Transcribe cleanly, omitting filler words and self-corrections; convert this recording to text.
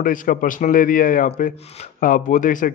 इसका personal area है यहाँ पे, आप वो देख सकते।